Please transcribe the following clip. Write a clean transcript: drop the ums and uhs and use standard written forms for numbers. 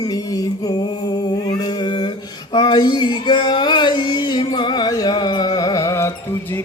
गोड. आई ग आई माया तुझी.